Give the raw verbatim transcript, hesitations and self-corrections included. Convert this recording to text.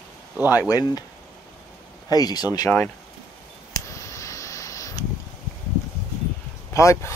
Light wind, hazy sunshine. Pipe.